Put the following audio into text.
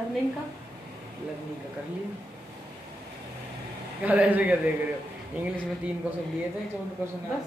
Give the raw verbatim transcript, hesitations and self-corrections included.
Learning का learning का कर लिया। क्या ऐसे क्या देख रहे हो? इंग्लिश में तीन क्वेश्चन लिए थे, चौथा क्वेश्चन।